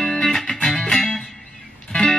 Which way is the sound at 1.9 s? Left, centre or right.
Left.